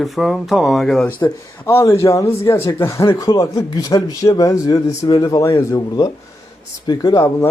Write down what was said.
Tamam arkadaşlar, işte anlayacağınız gerçekten hani kulaklık güzel bir şeye benziyor. Desibeli falan yazıyor burada. Speaker, ha bunlar.